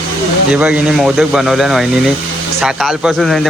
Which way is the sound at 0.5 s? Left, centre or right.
Centre.